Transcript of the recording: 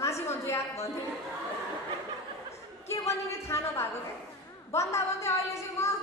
हाँसी भन्छु यार भन्थेँ, के बनिने थाहा नभएको के। भन्दा भन्दै अहिले चाहिँ म।